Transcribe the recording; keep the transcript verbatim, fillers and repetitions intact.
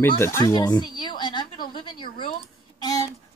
Made that too long. I'm gonna see you, and I'm gonna live in your room, and.